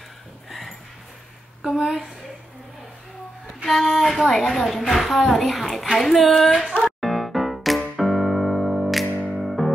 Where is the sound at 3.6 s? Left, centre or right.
Centre.